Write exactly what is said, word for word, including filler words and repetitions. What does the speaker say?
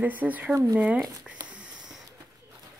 This is her mix.